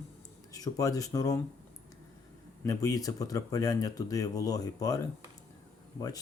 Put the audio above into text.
Щупа зі шнуром. Не боїться потрапляння туди вологи, пари. Бачите?